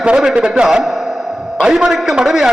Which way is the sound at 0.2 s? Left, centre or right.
Centre.